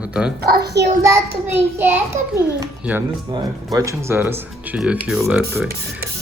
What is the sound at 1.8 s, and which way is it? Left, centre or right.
A child's voice, centre.